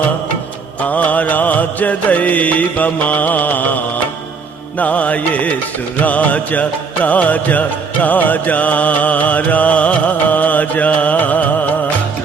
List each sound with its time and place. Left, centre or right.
0.8 s music: left
4.8 s music: left